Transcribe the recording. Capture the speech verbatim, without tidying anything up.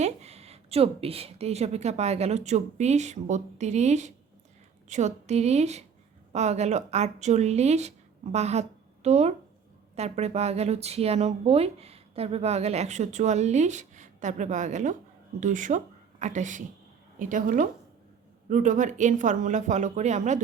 চব্বিশ। তেইশ অপেক্ষা পাওয়া গেল চব্বিশ, বত্রিশ, ছত্রিশ, পাওয়া গেল আটচল্লিশ, বাহাত্তর, তারপরে পাওয়া গেল ছিয়ানব্বই, তারপরে পাওয়া গেল একশো চুয়াল্লিশ, তারপরে পাওয়া গেল দুইশো আটাশি। এটা হলো root over N formula follow করে আমরা।